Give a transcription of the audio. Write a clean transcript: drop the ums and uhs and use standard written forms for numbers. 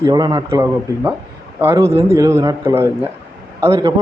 எவ்வளோ நாட்கள் ஆகும் அப்படின்னா 60லேருந்து 70 நாட்கள் ஆகுங்க. அதற்கப்புறம்.